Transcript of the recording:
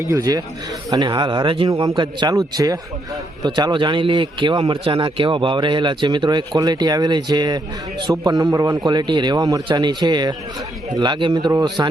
ગયું છે અને હાલ હરાજીનું કામકાજ ચાલુ જ છે. તો ચાલો જાણી લઈએ કેવા મરચાના કેવા ભાવ રહેલા છે. મિત્રો, એક ક્વોલિટી આવેલી છે, super number 1 quality રેવા મરચાની છે લાગે મિત્રો.